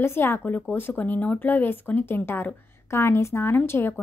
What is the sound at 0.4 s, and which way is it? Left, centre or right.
Speech, left.